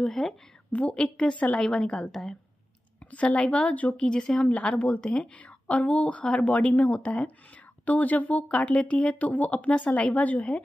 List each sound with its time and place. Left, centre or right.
0.0 s a woman's voice: centre
0.7 s speech: left
1.0 s a woman's voice: left
2.0 s a woman's voice: centre
3.1 s speech: left
3.9 s a woman's voice: left
4.5 s a woman's voice: left
5.8 s speech: left
6.2 s a woman's voice: left
6.5 s speech: left
7.8 s speech: left